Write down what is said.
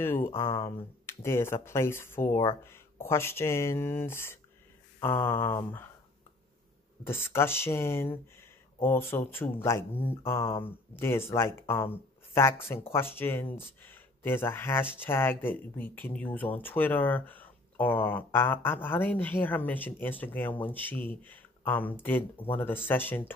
There's a place for questions, discussion. Also, too, like, there's like facts and questions. There's a hashtag that we can use on Twitter, or I didn't hear her mention Instagram when she did one of the session.